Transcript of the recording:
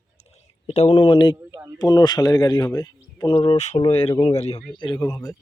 এটা অনুমানিক 15 সালের গাড়ি হবে, 15-16 এরকম গাড়ি হবে, এরকম হবে।